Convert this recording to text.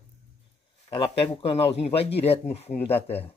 Ela pega o canalzinho e vai direto no fundo da terra.